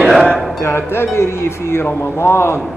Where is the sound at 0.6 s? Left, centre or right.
Left.